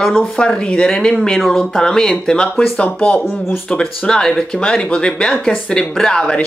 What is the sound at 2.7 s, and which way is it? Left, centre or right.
Speech, left.